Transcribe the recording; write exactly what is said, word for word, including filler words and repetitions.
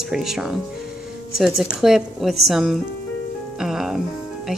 Pretty strong. So it's a clip with some, um, I